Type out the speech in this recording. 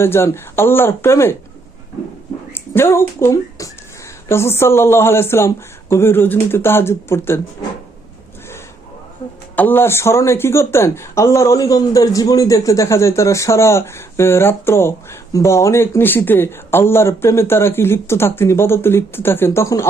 যান আল্লাহর প্রেমে। যেরকম রাসূল সাল্লাল্লাহু আলাইহি সাল্লাম গভীর রজনীতে তাহাজ্জুদ পড়তেন, আল্লাহর স্মরণে কি করতেন? আল্লাহর অলিগণদের জীবনী দেখতে দেখা যায় তারা সারা রাত্র বা অনেক নিশীতে আল্লাহর প্রেমে তারা কি লিপ্ত থাকতেন, ইবাদতে লিপ্ত থাকেন। তখন।